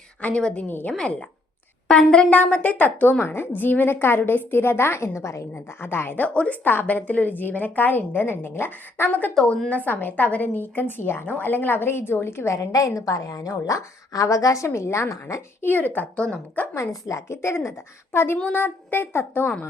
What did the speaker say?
അനുവദനീയമല്ല. 12-ാമത്തെ തത്വമാണ് ജീവനക്കാരുടെ സ്ഥിരത എന്ന് പറയുന്നത്. അതായത് ഒരു സ്ഥാപനത്തിൽ ഒരു ജീവനക്കാരുണ്ടെന്നുണ്ടെങ്കിൽ നമുക്ക് തോന്നുന്ന സമയത്ത് അവരെ നീക്കം ചെയ്യാനോ അല്ലെങ്കിൽ അവരെ ഈ ജോലിക്ക് വരണ്ട എന്ന് പറയാനോ ഉള്ള അവകാശമില്ല എന്നാണ് ഈ ഒരു തത്വം നമുക്ക് മനസ്സിലാക്കി തരുന്നത്. 13-ാമത്തെ തത്വമാണ്.